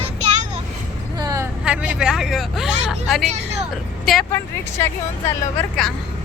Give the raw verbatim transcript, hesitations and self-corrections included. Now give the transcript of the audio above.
आम्ही बॅग आणि ते पण रिक्षा घेऊन चाललो बर का.